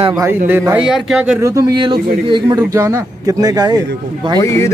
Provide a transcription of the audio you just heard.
भाई लेना भाई यार क्या कर रहे हो तुम ये लोग, एक मिनट रुक जाना। कितने का है भाई?